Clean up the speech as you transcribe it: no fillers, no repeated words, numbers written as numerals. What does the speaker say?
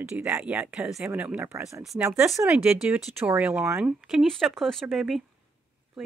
Do that yet because they haven't opened their presents. Now this one I did do a tutorial on. Can you step closer, baby? Please.